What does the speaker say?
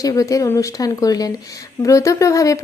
ব্রতের অনুষ্ঠান করলেন। ব্রত প্রভাবে।